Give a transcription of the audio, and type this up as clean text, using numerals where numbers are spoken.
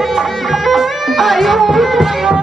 Ayo.